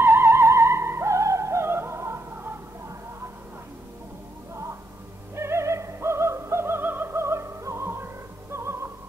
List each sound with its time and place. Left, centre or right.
0.0 s music: right
5.3 s music: right